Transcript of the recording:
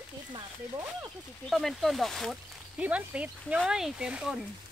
ติดหมากเลยบ่ คือสิติด ก็แม่นต้นดอกขด ที่มันติดย้อยเต็มต้น